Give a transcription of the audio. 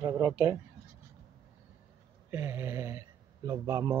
Rebrotes los vamos.